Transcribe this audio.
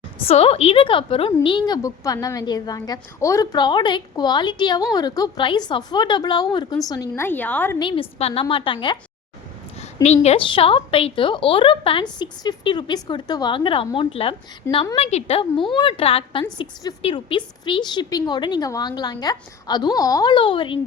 So இதுக்கப்புறம் நீங்கள் book பண்ண வேண்டியது தாங்க. ஒரு ப்ராடக்ட் குவாலிட்டியாகவும் இருக்கும், ப்ரைஸ் அஃபோர்டபுளாகவும் இருக்குன்னு சொன்னீங்கன்னா யாருமே மிஸ் பண்ண மாட்டாங்க. நீங்கள் ஷாப் போயிட்டு ஒரு பேண்ட் 650 ருபீஸ் கொடுத்து வாங்குற அமௌண்ட்டில் நம்மக்கிட்ட மூணு track pant 650 rupees free ஷிப்பிங்கோடு நீங்கள் வாங்கலாங்க. அதுவும் ஆல் ஓவர்.